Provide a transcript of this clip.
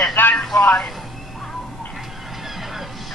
That's why.